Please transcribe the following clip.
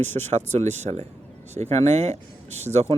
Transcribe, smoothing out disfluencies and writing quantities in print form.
1947 সালে। সেখানে যখন